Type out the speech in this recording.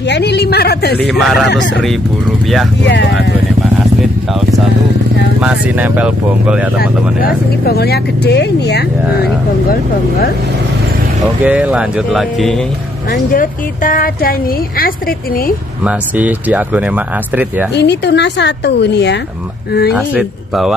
Ya, ini 500. 500.000 rupiah untuk aglonema Astrid daun 1 masih nempel bonggol ya teman-teman ya. Terus ini bonggolnya gede ini ya. Nah, ini bonggol-bonggol. Oke, lanjut lagi. Lanjut kita ada ini Astrid ini. Masih di aglonema Astrid ya. Ini tunas 1 ini ya. Nah, ini. Astrid bawah.